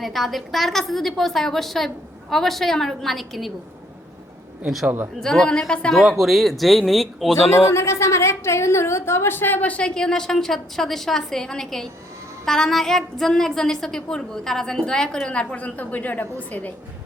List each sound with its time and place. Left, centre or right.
0.0 s a woman's voice: centre
4.6 s a woman's voice: centre
5.2 s a woman's voice: centre
6.0 s a woman's voice: centre
7.7 s a woman's voice: left